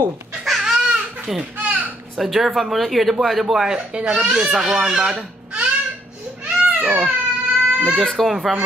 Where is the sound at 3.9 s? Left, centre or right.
Right.